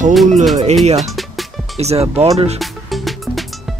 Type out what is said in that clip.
Whole area is a border.